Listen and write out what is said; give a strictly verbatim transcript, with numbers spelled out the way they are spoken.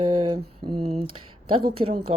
mm, tak ukierunkować,